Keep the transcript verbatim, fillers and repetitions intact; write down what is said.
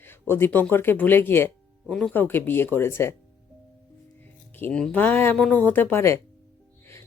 ও দীপঙ্করকে ভুলে গিয়ে অন্য কাউকে বিয়ে করেছে। কিংবা এমনও হতে পারে।